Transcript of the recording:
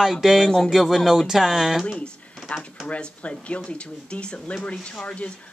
Like they ain't gonna give her no time. Police. After Perez pled guilty to indecent liberty charges.